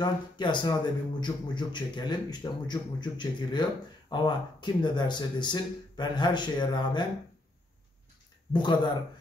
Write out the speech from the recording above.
Gel sana da bir mucuk mucuk çekelim. İşte mucuk mucuk çekiliyor. Ama kim ne derse desin ben her şeye rağmen bu kadar.